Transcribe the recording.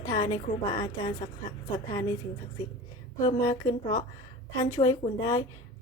ทธาในครูบาอาจารย์ศรัทธาในสิ่งศักดิ์สิทธิ์เพิ่มมากขึ้นเพราะท่านช่วยคุณได้